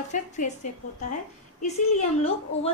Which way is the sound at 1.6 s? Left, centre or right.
Centre.